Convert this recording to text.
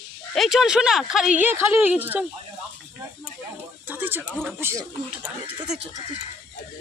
এই চল শোনা, খালি ইয়ে খালি হয়ে গেছে, চল তাড়াতাড়ি চল, ওরা বসে, ওরা দাঁড়িয়ে আছে, তাড়াতাড়ি চল, তাড়াতাড়ি।